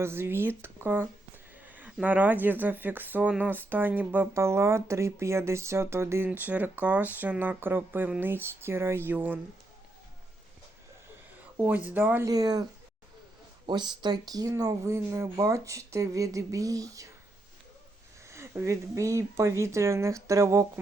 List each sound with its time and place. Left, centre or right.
0.0 s speech: right
1.6 s a sound: right
2.0 s speech: right
4.4 s speech: right
6.2 s speech: right
11.7 s speech: right
12.3 s speech: right
13.7 s speech: right
18.6 s speech: right